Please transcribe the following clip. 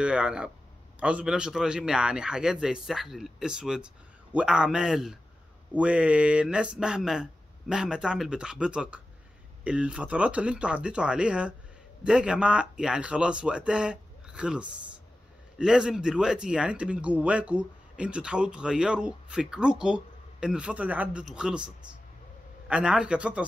يعني أعوذ بالله من الشيطان الرجيم، يعني حاجات زي السحر الأسود واعمال وناس مهما تعمل بتحبطك. الفترات اللي انتوا عديتوا عليها ده يا جماعة يعني خلاص وقتها خلص. لازم دلوقتي يعني انت من جواكوا انتوا تحاولوا تغيروا فكركوا ان الفترة دي عدت وخلصت. أنا عارف كانت فترة.